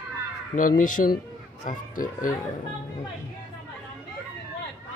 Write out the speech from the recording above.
No admission after.